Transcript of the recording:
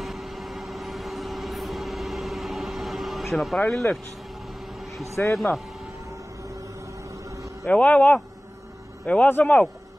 Ще направи ли левче? 61. Ела, ела! Ела за малко.